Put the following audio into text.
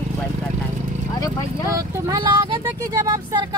अरे भैया, तो तुम्हें लागत है कि जब आप सरकार।